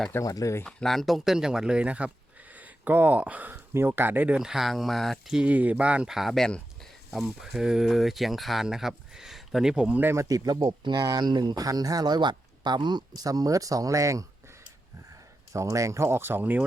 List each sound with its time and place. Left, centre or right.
0.2 s speech: left
0.6 s speech: centre; by 4.4 s right
4.4 s speech: centre
5.3 s speech: centre
6.1 s speech: centre
10.0 s speech: right
10.2 s speech: right
11.6 s speech: right
15.5 s speech: right